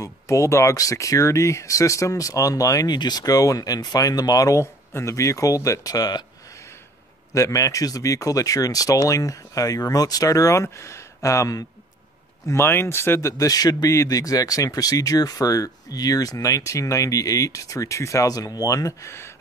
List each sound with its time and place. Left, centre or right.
0.0 s speech: left
2.9 s speech: left
7.3 s speech: left
12.4 s speech: left
13.4 s speech: left